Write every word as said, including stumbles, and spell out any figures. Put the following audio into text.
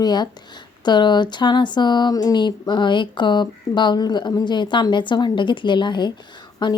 तर छान असं मी एक बाउल म्हणजे तांब्याचं भांडं घेतलेलं आहे आणि.